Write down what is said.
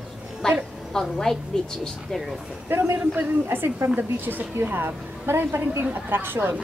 But our white beach is terrific. Pero meron pa rin, aside from the beaches that you have, marami pa rin kayong attraction.